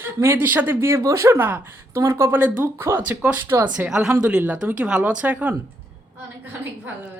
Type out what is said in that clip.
মেহেদির সাথে বিয়ে বসো না, তোমার কপালে দুঃখ আছে, কষ্ট আছে। আলহামদুলিল্লাহ, তুমি কি ভালো আছো এখন? অনেক অনেক ভালো।